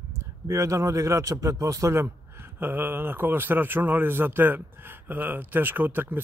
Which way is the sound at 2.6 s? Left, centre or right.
Right.